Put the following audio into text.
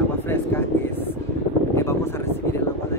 Agua fresca es que vamos a recibir el agua.